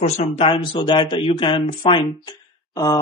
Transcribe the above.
For some time so that you can find.